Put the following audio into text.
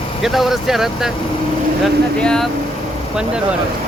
કેટલા વર્ષ થયા રથના? રથના થયા 15 વર્ષ.